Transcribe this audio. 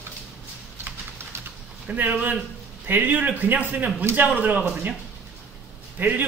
근데 여러분, value를 그냥 쓰면 문장으로 들어가거든요. value.